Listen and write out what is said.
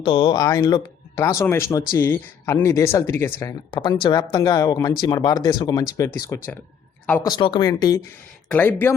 ఆయనలో ట్రాన్స్ఫర్మేషన్ వచ్చి అన్ని దేశాలు తిరిగేశారు. ఆయన ప్రపంచవ్యాప్తంగా ఒక మంచి, మన భారతదేశానికి ఒక మంచి పేరు తీసుకొచ్చారు. ఆ ఒక్క శ్లోకం ఏంటి? క్లైబ్యం.